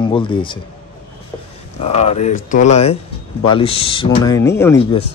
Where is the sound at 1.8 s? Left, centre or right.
Centre.